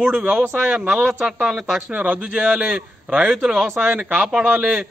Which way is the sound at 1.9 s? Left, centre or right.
Right.